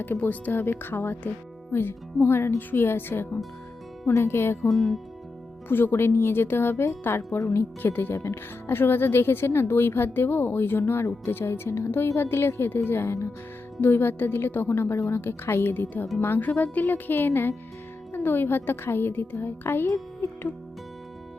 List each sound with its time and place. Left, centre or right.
0.0 s speech: left
4.0 s speech: left
4.7 s speech: centre
5.6 s speech: left
8.2 s speech: left